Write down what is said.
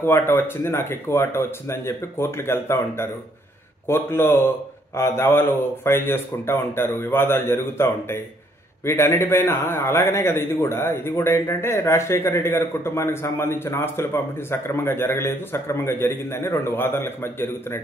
వాటా వచ్చింది, నాకు ఎక్కువ వాటా వచ్చిందని చెప్పి కోర్టులకు వెళ్తూ ఉంటారు. కోర్టులో దావాలు ఫైల్ చేసుకుంటూ ఉంటారు, వివాదాలు జరుగుతూ ఉంటాయి. వీటన్నిటిపైన అలాగనే కదా ఇది కూడా ఏంటంటే రాజశేఖర రెడ్డి గారి కుటుంబానికి సంబంధించిన ఆస్తుల పంపిణీ సక్రమంగా జరగలేదు, సక్రమంగా జరిగిందని రెండు వాదనలకు మధ్య జరుగుతున్న.